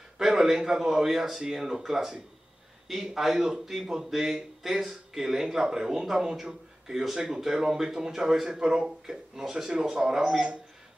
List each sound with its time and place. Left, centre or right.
0.2 s speech: centre